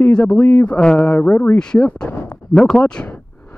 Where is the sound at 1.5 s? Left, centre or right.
Centre.